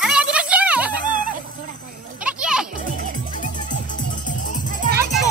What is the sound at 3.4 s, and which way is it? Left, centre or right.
Music, left.